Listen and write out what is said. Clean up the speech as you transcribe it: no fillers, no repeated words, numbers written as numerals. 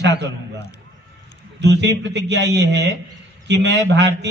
करूंगा। दूसरी प्रतिज्ञा ये है कि मैं भारतीय।